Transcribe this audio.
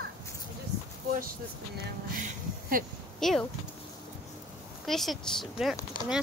I just squished this banana. Ew. At least it's banana.